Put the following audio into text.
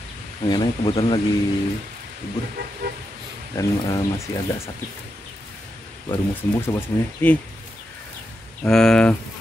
Kang Yana kebetulan lagi libur dan masih agak sakit, baru mau sembuh sobat semuanya. Nih.